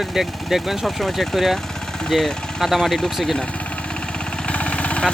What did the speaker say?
দেখবেন সবসময় চেক করে যে কাদামাটি ঢুকছে কিনা।